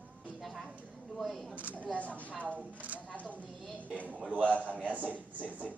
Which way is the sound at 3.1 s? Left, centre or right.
Left.